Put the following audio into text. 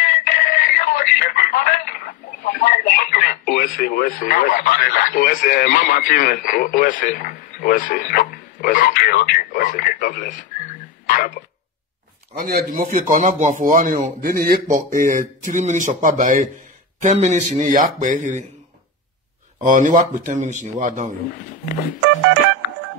Uwẹse, uwẹse, uwẹse, uwẹse, mama ti mwẹ, uwẹse, uwẹse, uwẹse. Okay, okay. Uwẹse, God bless. Ọni Eddie Murphy kọ na guan fo wa ni o, de ni ye kpọ 3 minutes ọkpa ba ẹre, 10 minutes ni ya kpẹ kherhe. Ọ ni wa kpe 10 minutes ni wa dan yọ.